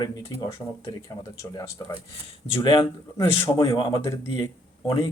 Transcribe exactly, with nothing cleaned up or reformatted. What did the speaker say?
Meeting অসমাপ্ত রেখে আমাদের চলে আসতে হয়। জুলাই আন্দোলনের সময়ও আমাদের দিয়ে অনেক।